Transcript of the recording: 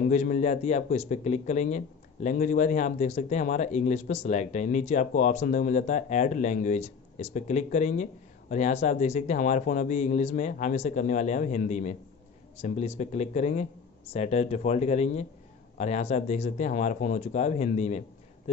Language मिल जाती है आपको, इस पर क्लिक करेंगे। लैंग्वेज के बाद यहाँ आप देख सकते हैं हमारा इंग्लिश पर सेलेक्ट है। नीचे आपको ऑप्शन देखने मिल जाता है ऐड लैंग्वेज, इस पर क्लिक करेंगे और यहाँ से आप देख सकते हैं हमारा फ़ोन अभी इंग्लिश में है, हम इसे करने वाले हैं अब हिंदी में। सिंपली इस पर क्लिक करेंगे, set as default करेंगे और यहाँ से आप देख सकते हैं हमारा फ़ोन हो चुका है अब हिंदी में। तो।